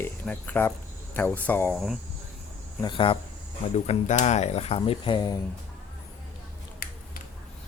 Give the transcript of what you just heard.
นะครับ แถว2นะครับ มาดูกันได้ราคาไม่แพง